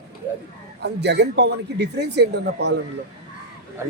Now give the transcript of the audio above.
అది. And Jagan పవన్కి difference ఏంటన్న పాలనలో?